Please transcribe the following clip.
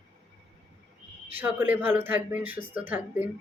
সকলে ভালো থাকবেন, সুস্থ থাকবেন।